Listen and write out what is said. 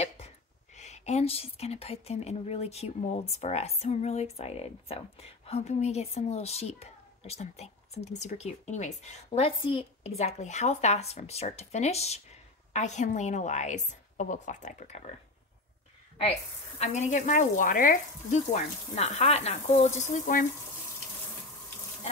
And she's gonna put them in really cute molds for us. So I'm really excited. So hoping we get some little sheep or something super cute. Anyways, let's see exactly how fast from start to finish I can lanolize a wool cloth diaper cover. All right, I'm gonna get my water lukewarm, not hot, not cold, just lukewarm. And